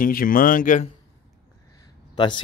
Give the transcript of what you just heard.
De manga. Tá se